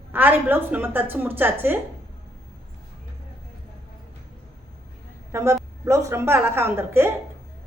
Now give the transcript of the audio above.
ஆரி blouse நம்ம தச்சு முடிச்சாச்சு. ரொம்ப ப்ளவுஸ் ரொம்ப அழகாக வந்திருக்கு.